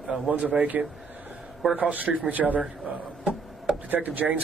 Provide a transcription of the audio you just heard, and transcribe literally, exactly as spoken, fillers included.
Uh, one's a vacant. We're across the street from each other. Uh, Detective James.